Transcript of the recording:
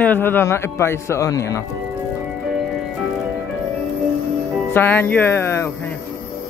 车展呢，112年了。3月，我看一下。